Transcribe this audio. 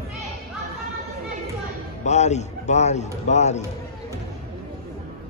Body, body, body.